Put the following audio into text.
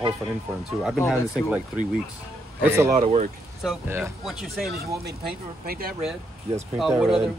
Whole front end for him too. I've been having this thing for like 3 weeks. It's a lot of work. So what you're saying is you want me to paint that red? Yes, paint that red.